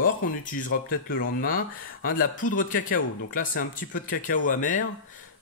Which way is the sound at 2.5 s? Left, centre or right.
Left.